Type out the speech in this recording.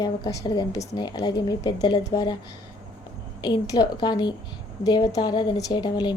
అవకాశాలు కనిపిస్తున్నాయి. అలాగే మీ పెద్దల ద్వారా ఇంట్లో కానీ దేవత ఆరాధన చేయడం వల్ల.